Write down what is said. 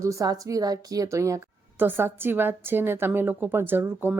બધું સાચવી રાખીએ તો અહીંયા તો સાચી વાત છે ને, તમે લોકો પણ જરૂર કોમેન્ટ.